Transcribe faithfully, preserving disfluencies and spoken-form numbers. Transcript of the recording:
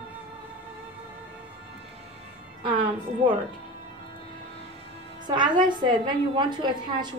um, word. So as I said, when you want to attach